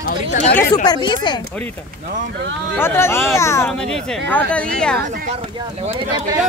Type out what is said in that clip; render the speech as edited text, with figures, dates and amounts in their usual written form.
Y que supervise. Ahorita. No, hombre, otro día. Otro día.